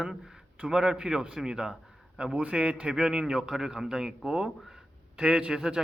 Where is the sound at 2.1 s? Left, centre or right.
Right.